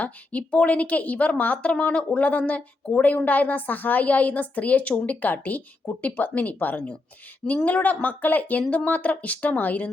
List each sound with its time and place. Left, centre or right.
0.0 s a woman's voice: left